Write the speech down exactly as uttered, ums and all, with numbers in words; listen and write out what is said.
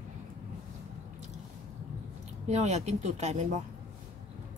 พี่น้องอยากกินตูดไก่แม่นบ่?